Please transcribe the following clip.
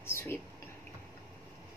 Sweet.